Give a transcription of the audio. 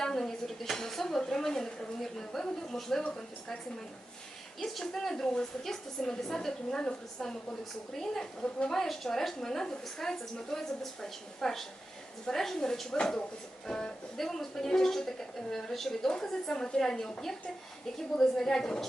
Стягнення з юридичної особи, отримання неправомірної вигоди, можливо, конфіскація майна. Із частини 2 статті 170 Кримінального процесуального кодексу України випливає, що арешт майна допускається з метою забезпечення. Перше. Збереження речових доказів. Дивимось поняття, що таке речові докази. Це матеріальні об'єкти, які були знаряддям.